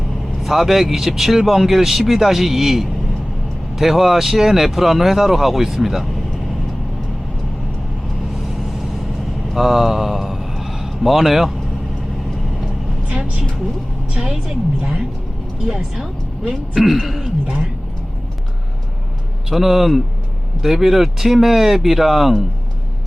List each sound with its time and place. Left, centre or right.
0.4 s speech: centre
8.5 s vehicle: centre
9.5 s a sound: centre
13.1 s vehicle: right
14.3 s a woman's voice: centre
16.4 s speech: centre
19.5 s speech: centre